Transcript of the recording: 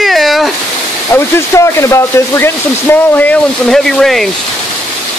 Yeah, I was just talking about this. We're getting some small hail and some heavy rains.